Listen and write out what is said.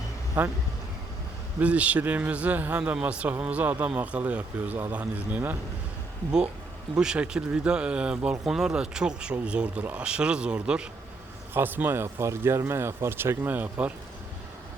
Hem biz işçiliğimizi hem de masrafımızı adam akıllı yapıyoruz Allah'ın izniyle. Bu şekil vida balkonlar da çok çok zordur, aşırı zordur. Kasma yapar, germe yapar, çekme yapar.